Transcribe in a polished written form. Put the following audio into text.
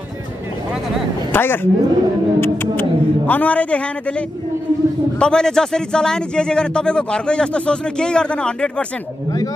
Tiger अनुहारै देखाएन त्यसले। तपाईँले जसरी चलायो नि जे जे गर्ने तपाईँको घरकै जस्तो सोच्नु केही गर्दैन 100%।